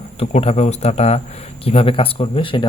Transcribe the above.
তো কোটা ব্যবস্থাটা কিভাবে কাজ করবে সেটা।